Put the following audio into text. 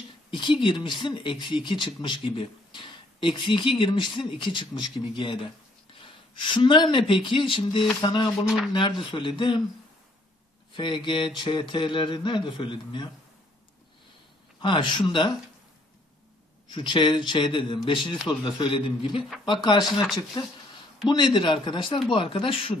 2 girmişsin, eksi 2 çıkmış gibi. Eksi 2 girmişsin, 2 çıkmış gibi G'de. Şunlar ne peki? Şimdi sana bunu nerede söyledim? F, G, Ç, T'leri nerede söyledim ya? Ha şunda. Şu Ç, Ç'de dedim. 5. soruda söylediğim gibi. Bak karşına çıktı. Bu nedir arkadaşlar? Bu arkadaş şu.